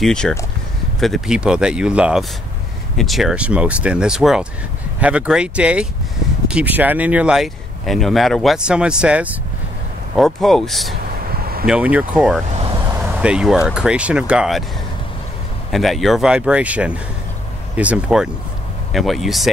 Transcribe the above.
Future for the people that you love and cherish most in this world. Have a great day. Keep shining your light, and no matter what someone says or posts, know in your core that you are a creation of God and that your vibration is important, and what you say.